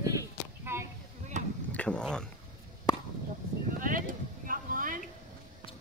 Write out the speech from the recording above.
Okay, here we go. Come on. Good. We got one.